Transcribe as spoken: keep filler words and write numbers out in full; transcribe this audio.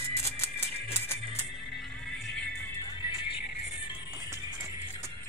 (no speech)